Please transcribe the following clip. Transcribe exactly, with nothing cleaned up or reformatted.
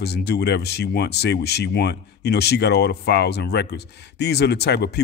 And do whatever she wants, say what she want. You know, she got all the files and records. These are the type of people.